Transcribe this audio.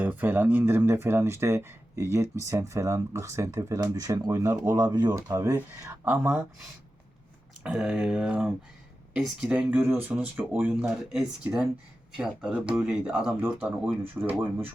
Falan indirimde falan işte 70 sent falan 40 sente falan düşen oyunlar olabiliyor tabi. Ama eskiden görüyorsunuz ki oyunlar eskiden fiyatları böyleydi. Adam 4 tane oyunu şuraya koymuş.